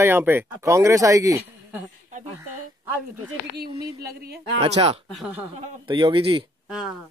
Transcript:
यहाँ पे कांग्रेस आएगी? अभी तो बीजेपी की उम्मीद लग रही है। अच्छा, तो योगी जी। हाँ।